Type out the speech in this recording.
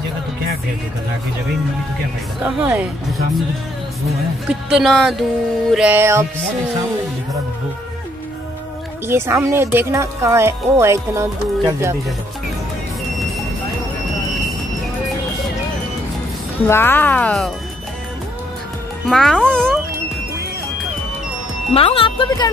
जगह तो क्या करना, की जगह ही नहीं तो क्या फायदा। कहाँ है? वो सामने वो है, कितना दूर है अब। ये सामने देखना कहाँ है, वो है इतना दूर। चल जल्दी चलो। वाह माऊ, माऊ आपको भी करना।